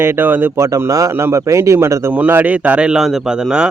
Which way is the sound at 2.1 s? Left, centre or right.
Right.